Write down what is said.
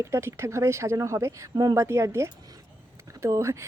কেকটা ঠিকঠাকভাবে সাজানো হবে মোমবাতি আর দিয়ে। তো।